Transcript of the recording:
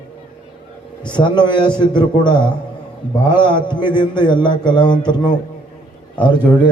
ಸಣ್ಣ ವಯಸ್ಸಿದ್ರು ಕೂಡ ಬಹಳ ಆತ್ಮೀಯದಿಂದ ಎಲ್ಲ ಕಲಾವಂತರನ್ನು ಅವ್ರ ಜೋಡಿ.